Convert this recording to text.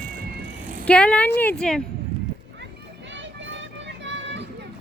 Gel anneciğim.